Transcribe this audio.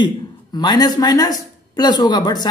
Minus minus plus होगा, but.